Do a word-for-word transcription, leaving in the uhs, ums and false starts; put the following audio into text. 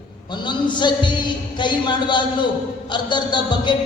ಒಂದೊಂದು ಸತಿ ಕೈ ಮಾಡುವಾಗಲೂ ಅರ್ಧ ಅರ್ಧ ಬಕೆಟ್.